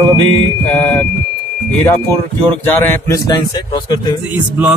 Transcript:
अभी हीरापुर की ओर जा रहे हैं पुलिस लाइन से क्रॉस करते हुए। इस ब्लॉग।